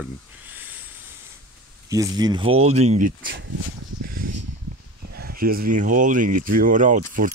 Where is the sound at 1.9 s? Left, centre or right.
Centre; by 3.5 s right.